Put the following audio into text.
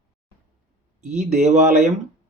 ఈ దేవాలయం.